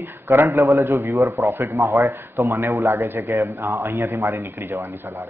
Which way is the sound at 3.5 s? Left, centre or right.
Right.